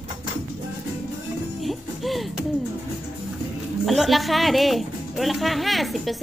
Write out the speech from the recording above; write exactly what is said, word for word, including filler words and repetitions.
มันลดราคาเด้ลดราคาห้าสิบเปอร์เซ็นต์.